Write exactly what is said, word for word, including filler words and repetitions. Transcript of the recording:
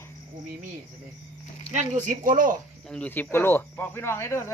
กูมีมี่สิเด้ยังอยู่สิบกว่าโล ยังอยู่สิบกว่าโล บอกพี่น้องให้เด้อ